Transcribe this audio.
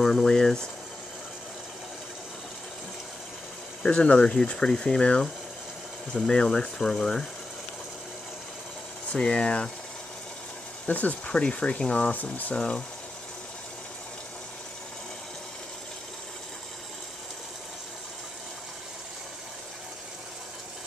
Normally is. There's another huge pretty female. There's a male next to her over there. So yeah, this is pretty freaking awesome, so.